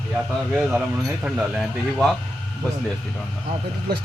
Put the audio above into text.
हे आता वेळ झाला म्हणून हे थंड झाले आणि ही वाफ बसली असती तोंडात. हा, कधी.